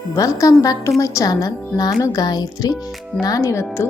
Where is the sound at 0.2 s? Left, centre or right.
Left.